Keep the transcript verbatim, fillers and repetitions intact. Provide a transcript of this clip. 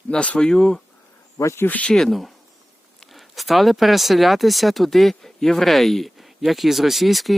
На свою батьківщину. Стали переселятися туди євреї, як із Російської.